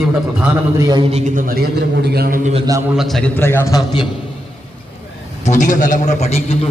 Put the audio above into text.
ഇന്ത്യയുടെ പ്രധാനമന്ത്രിയായിരിക്കുന്ന നരേന്ദ്രമോദിയാണെന്നുമെല്ലാമുള്ള ചരിത്ര യാഥാർത്ഥ്യം പുതിയ തലമുറ പഠിക്കുന്നു.